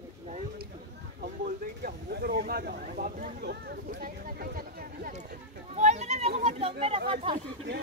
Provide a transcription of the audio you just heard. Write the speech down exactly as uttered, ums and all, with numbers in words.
नहीं, हम बोलते हैं कि हमने तो रोका था, अब आप ढूंढ लो। गोल्ड ने मेरे को बहुत गम में रखा था।